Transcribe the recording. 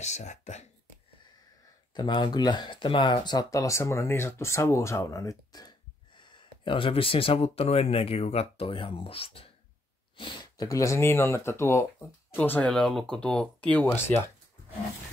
Että tämä on kyllä, tämä saattaa olla semmoinen niin sanottu savusauna nyt. Ja on se vissiin savuttanut ennenkin, kun katsoo ihan musta. Mutta kyllä se niin on, että tuossa ei ole ollut kuin tuo kiuas ja.